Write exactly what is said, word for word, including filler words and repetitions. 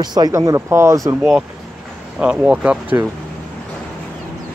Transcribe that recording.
Site I'm gonna pause and walk, uh, walk up to.